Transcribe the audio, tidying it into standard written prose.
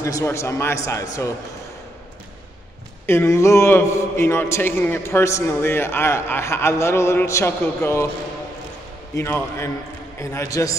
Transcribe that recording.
Works on my side. So in lieu of, you know, taking it personally, I let a little chuckle go, you know, and I just